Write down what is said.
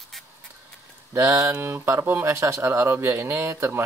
Dan parfum Ehsas Al Arabia ini termasuk